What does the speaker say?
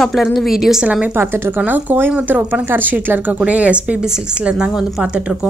ஷாப்லேருந்து videos எல்லாமே பார்த்துட்ருக்கோம். கோயம்புத்தூர் ஒப்பணக்கார ஸ்ட்ரீட்டில் இருக்கக்கூடிய எஸ்பிபி சில்க்ஸில் இருந்தாங்க வந்து பார்த்துட்ருக்கோம்.